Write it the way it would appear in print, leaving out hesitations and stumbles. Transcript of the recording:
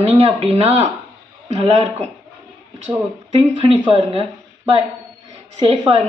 பண்ணீங்க அப்படின்னா நல்லாயிருக்கும். ஸோ திங்க் பண்ணி பாருங்கள். பாய், சேஃபாக இருங்க.